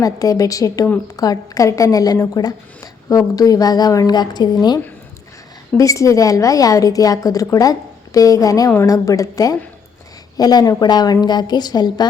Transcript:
ಮತ್ತು bedsheet, curtain ಎಲ್ಲನೂ ಕೂಡ ಒಗೆದು ಇವಾಗ ಒಣಗಾಕ್ತಿದ್ದೀನಿ. ಬಿಸಿಲಿದೆ ಅಲ್ವಾ, ಯಾವ ರೀತಿ ಹಾಕಿದ್ರು ಕೂಡ ಬೇಗನೆ ಒಣಗಿಬಿಡುತ್ತೆ. ಎಲ್ಲನೂ ಕೂಡ ಒಣಗಾಕಿ ಸ್ವಲ್ಪ.